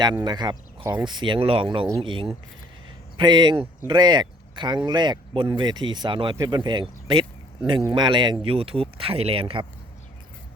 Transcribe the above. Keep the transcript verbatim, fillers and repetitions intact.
รรย์นะครับของเสียงร้องน้องอุ๋งอิ๋ง เพลงแรกครั้งแรกบนเวทีสาวน้อยเพชรบ้านแพงติดหนึ่งมาแรง YouTube Thailand ครับ